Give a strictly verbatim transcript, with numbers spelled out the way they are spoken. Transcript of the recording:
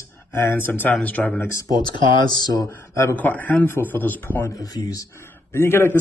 and sometimes driving like sports cars, so that'll be quite handful for those point of views. Then you get like this.